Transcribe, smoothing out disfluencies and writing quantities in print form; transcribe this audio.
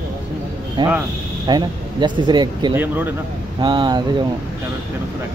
आहे ना, जास्तीच रिॲक्ट केलं. रोड आहे ना. हां, त्याच्यामुळं. त्यानुसार.